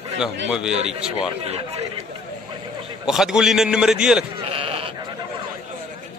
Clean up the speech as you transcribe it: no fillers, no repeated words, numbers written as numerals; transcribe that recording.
اللهم بارك تبارك الله. واخا تقول لنا النمرة ديالك.